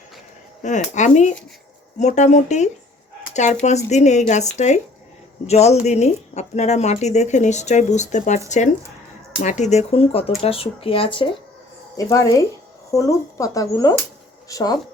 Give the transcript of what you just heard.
হ্যাঁ, আমি মোটামুটি 4-5 দিন এই গাছটাই জল দিইনি। আপনারা মাটি দেখে নিশ্চয় বুঝতে পারছেন, মাটি দেখুন কতটা শুকিয়ে আছে। এবার এই হলুদ পাতাগুলো সব